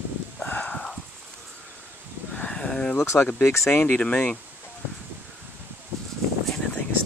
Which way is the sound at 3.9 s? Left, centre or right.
Centre.